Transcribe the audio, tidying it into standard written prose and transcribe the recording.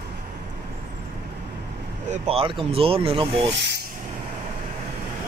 ये पहाड़ कमज़ोर ने ना बहुत।